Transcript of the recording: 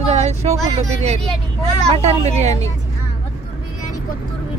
ಶೋಕುಂಡು biryani, mutton biryani.